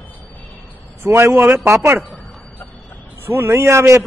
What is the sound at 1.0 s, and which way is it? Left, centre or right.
Speech, right.